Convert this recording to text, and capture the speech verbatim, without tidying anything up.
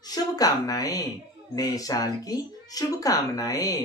शुभकामनाएं, नए साल की शुभकामनाएं।